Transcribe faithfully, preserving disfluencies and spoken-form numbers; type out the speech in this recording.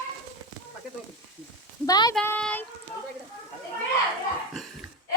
ಬಾಯ್ ಬಾಯ್.